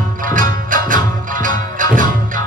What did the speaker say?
(no speech)